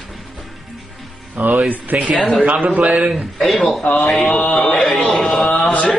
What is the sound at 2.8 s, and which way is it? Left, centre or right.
Speech, right.